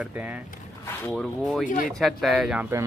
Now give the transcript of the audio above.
करते हैं। और वो ये छत है जहाँ पे।